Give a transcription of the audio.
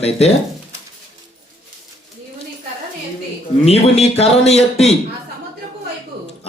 అయితే నీవు నీ కర్రను ఎత్తి నీవు నీ కర్రను ఎత్తి ఆ సముద్రపు వైపు.